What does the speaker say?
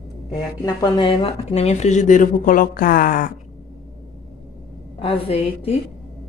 Aqui na panela, aqui na minha frigideira eu vou colocar azeite.